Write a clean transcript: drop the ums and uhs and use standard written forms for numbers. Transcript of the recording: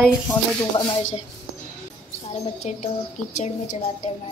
होने दूंगा मैं इसे। सारे बच्चे तो कीचड़ में चलाते हैं।